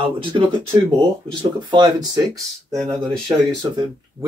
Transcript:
We're just going to look at two more. We'll just look at 5 and 6. Then I'm going to show you something.